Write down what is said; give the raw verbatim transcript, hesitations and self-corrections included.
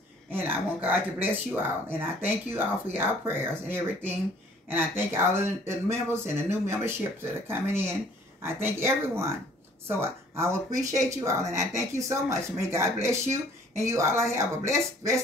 And I want God to bless you all. And I thank you all for your prayers and everything. And I thank all of the members and the new memberships that are coming in. I thank everyone. So I, I will appreciate you all, and I thank you so much. May God bless you, and you all have a blessed rest.